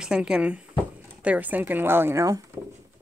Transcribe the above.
They were thinking well, you know.